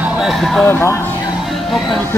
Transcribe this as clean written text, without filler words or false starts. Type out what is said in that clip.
That's the Bermonts. Not many